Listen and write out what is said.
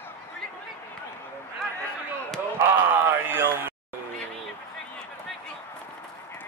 Ay, Dios mío.